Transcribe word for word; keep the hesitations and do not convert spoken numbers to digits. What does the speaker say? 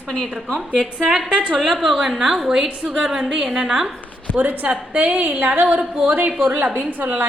பண்ணிட்டு இருக்கோம். எக்ஸாக்டாக சொல்ல போகணும்னா ஒயிட் சுகர் வந்து என்னன்னா ஒரு சத்தே இல்லாத ஒரு போதைப் பொருள் அப்படின்னு சொல்லலாம்.